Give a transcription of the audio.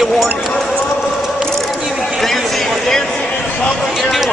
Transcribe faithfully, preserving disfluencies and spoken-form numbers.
A warning. Dancing, dancing in a public area.